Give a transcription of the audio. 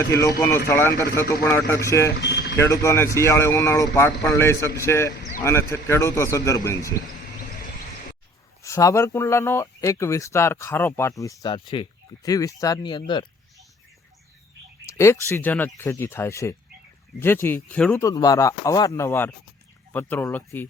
લોકોનું સ્થળાંતર થતું પણ અટકશે. ખેડૂતોને શિયાળે ઉનાળો પાક પણ લઈ શકશે અને ખેડૂતો સદ્ધર બનશે. સાવરકુંડલાનો એક વિસ્તાર ખારોપાટ વિસ્તાર છે, જે વિસ્તારની અંદર એક સિઝન જ ખેતી થાય છે, જેથી ખેડૂતો દ્વારા અવારનવાર પત્રો લખી.